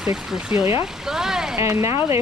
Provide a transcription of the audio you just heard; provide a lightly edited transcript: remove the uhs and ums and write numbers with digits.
Russelia. Good. And now they